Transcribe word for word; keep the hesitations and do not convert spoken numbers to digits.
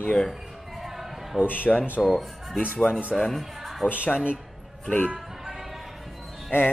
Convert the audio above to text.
Here, ocean. So this one is an oceanic plate. And